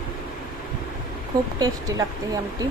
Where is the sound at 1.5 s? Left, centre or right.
Centre.